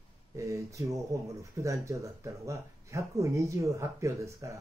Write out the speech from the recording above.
中央本部の副団長だったのが128票ですから。